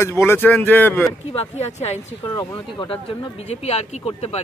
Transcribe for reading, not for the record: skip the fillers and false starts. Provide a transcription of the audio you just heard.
বলেছেন যে আর কি বাকি আছে আইন শৃঙ্খলার অবনতি ঘটার জন্য? বিজেপি আর কি করতে পারে?